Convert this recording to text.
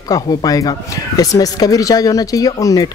आपका हो पाएगा। SMS का भी रिचार्ज होना चाहिए और नेट।